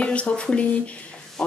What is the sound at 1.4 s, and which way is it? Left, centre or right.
Speech, centre.